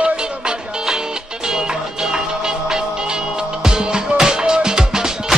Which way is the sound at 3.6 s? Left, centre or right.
Right.